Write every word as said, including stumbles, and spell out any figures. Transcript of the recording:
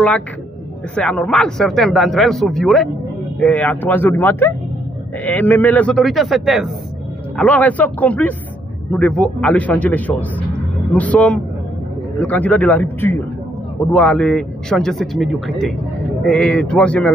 Lac, c'est anormal, certaines d'entre elles sont violées et à trois heures du matin, et, mais, mais les autorités se taisent. Alors elles sont complices, nous devons aller changer les choses. Nous sommes le candidat de la rupture. On doit aller changer cette médiocrité. Et troisième.